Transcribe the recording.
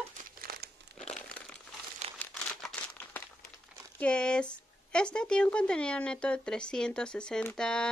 Que es, este tiene un contenido neto de 360